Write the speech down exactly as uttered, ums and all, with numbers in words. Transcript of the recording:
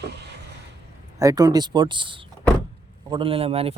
I twenty sports, ఒకటో నెల manufacture.